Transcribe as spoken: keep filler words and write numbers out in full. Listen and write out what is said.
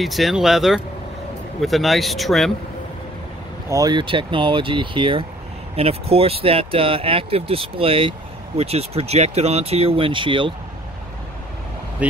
It's in leather with a nice trim. All your technology here. And of course that uh, active display, which is projected onto your windshield. The